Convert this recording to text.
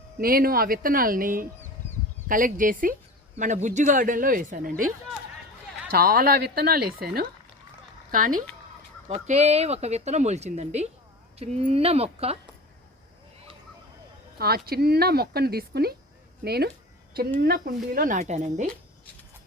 నేను ఆ విత్తనాలని కలెక్ట్ చేసి మన బుజ్జి గార్డెన్లో వేశానండి. చాలా విత్తనాలు వేసాను, కానీ ఒకే ఒక విత్తనం మొలిచిందండి. చిన్న మొక్క. ఆ చిన్న మొక్కను తీసుకుని నేను చిన్న కుండీలో నాటానండి.